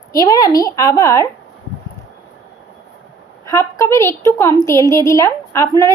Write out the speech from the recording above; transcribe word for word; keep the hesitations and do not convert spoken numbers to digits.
এবার আমি আবার হাফ কাপের একটু কম তেল দিয়ে দিলাম। আপনারা।